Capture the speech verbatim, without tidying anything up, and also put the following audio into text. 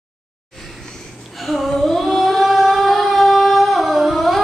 Oh.